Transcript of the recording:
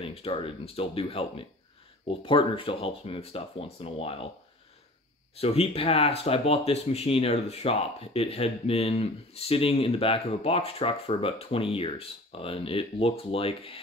Getting started and still do help me. Well, his partner still helps me with stuff once in a while. So he passed. I bought this machine out of the shop. It had been sitting in the back of a box truck for about 20 years, and it looked like